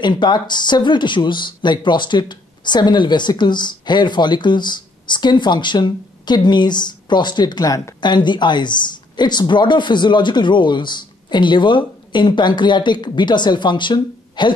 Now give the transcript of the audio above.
Impacts several tissues like prostate, seminal vesicles, hair follicles, skin function, kidneys, prostate gland, and the eyes. Its broader physiological roles in liver, in pancreatic beta cell function, health.